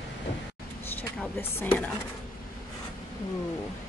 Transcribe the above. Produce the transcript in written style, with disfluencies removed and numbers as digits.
Let's check out this Santa. Ooh.